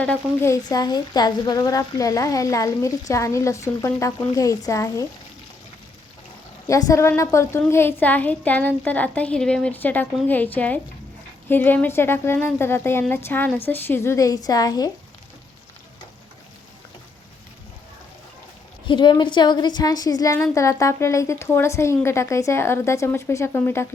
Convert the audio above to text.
टाकून घ्यायचं आहे. त्याचबरोबर आपल्याला ह्या लाल मिरच्या आणि लसूण पण टाकून घ्यायचं आहे. या सर्वांना परतून घ्यायचं आहे. त्यानंतर आता हिरव्या मिरच्या टाकून घ्यायच्या आहेत. हिरव्या मिरच्या टाकल्यानंतर आता यांना छान असं शिजू द्यायचं आहे. हिरव्या मिरच्या वगैरे छान शिजल्यानंतर आता आपल्याला इथे थोडासा हिंग टाकायचा आहे, अर्धा चमचपेक्षा कमी टाकला.